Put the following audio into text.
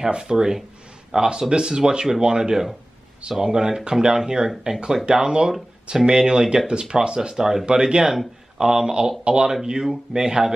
Have 3. So this is what you would want to do. So I'm going to come down here and click download to manually get this process started. But again, a lot of you may have